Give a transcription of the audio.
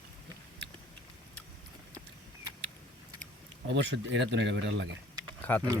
অবশ্য এটা তো এটা বেটার লাগে। খাতে।